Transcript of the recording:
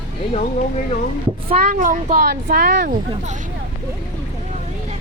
ไอ้หนองลงไอ้หนอง ฟางลงก่อนฟาง